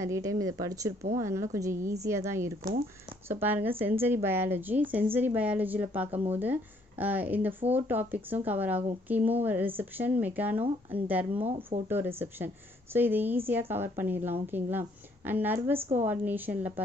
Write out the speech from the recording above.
நிறைய டைம் இதை படிச்சிருப்போம், அதனால் கொஞ்சம் ஈஸியாக தான் இருக்கும். ஸோ பாருங்கள், சென்சரி பயாலஜியில் பார்க்கும்போது இந்த 4 டாபிக்ஸும் கவர் ஆகும். Chemo reception, mechano and thermo, photo reception. So இதை ஈஸியாக கவர் பண்ணிடலாம், ஓகேங்களா? And nervous கோஆர்டினேஷனில்.